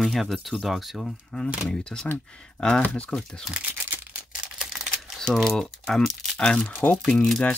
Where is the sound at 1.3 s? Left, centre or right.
Centre.